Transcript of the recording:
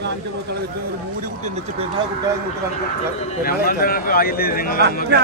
മൂരി കുട്ടി ഉണ്ട്. പെരുന്നാൾ കുട്ടികളെ. ആയില്ലേ നിങ്ങൾ?